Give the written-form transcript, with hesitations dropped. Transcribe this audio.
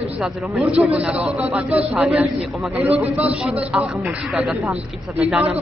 გზაზე, რომელიც მეგონა რომ პატრიოტთა ალიანსი იყო, მაგრამ როგორც გუშინ აღმოჩნდა და დამტკიცა და.